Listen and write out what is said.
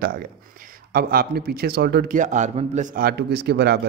आ गया। अब आपने पीछे सॉल्ट आउट किया R1 plus R2 किसके बराबर।